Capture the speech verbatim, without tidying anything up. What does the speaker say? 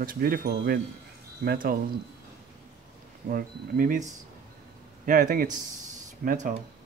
Looks beautiful with metal, or maybe it's, yeah, I think it's metal.